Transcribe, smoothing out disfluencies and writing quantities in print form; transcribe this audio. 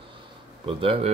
But that